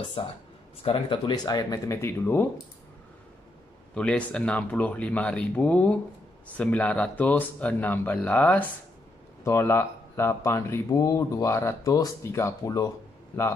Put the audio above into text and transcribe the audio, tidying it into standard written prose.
Besar. Sekarang kita tulis ayat matematik dulu. Tulis 65,916 tolak 8,238.